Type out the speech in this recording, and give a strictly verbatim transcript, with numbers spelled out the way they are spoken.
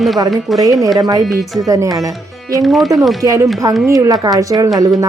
പറഞ്ഞ് കുറേ നേരമായി ബീച്ചിൽ തന്നെയാണ്. എങ്ങോട്ട് നോക്കിയാലും ഭംഗിയുള്ള കാഴ്ചകൾ നൽകുന്ന.